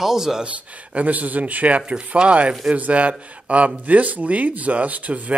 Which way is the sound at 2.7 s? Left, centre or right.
Right.